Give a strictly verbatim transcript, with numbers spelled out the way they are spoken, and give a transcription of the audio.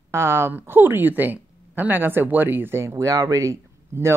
Um, who do you think? I'm not gonna say what do you think. We already know.